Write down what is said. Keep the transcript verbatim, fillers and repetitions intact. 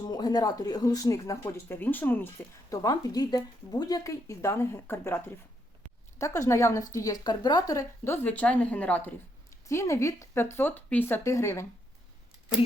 Генераторі глушник знаходиться в іншому місці, то вам підійде будь-який із даних карбюраторів. Також в наявності є карбюратори до звичайних генераторів. Ціни від п'ятисот п'ятдесяти гривень.